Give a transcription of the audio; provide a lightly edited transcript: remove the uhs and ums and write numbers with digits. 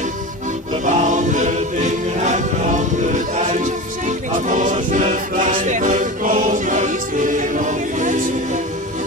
Bepaalde dingen uit een andere tijd, waarvoor ze blijven komen keer op keer.